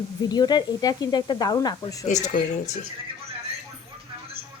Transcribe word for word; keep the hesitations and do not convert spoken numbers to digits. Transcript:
ভিডিওটার এটা কিন্তু একটা দারুণ আকর্ষণ। পেস্ট করে নিয়েছি।